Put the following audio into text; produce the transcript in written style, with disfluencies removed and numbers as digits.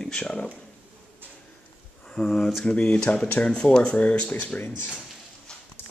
Shot up. It's going to be top of turn 4 for Space Marines.